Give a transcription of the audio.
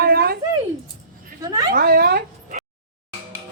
আয় আয়।